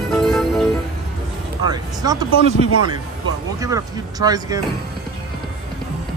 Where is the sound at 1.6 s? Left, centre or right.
Centre.